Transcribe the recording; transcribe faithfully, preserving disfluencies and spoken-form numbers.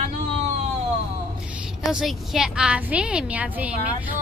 No... Eu sei que é A V M, A V M.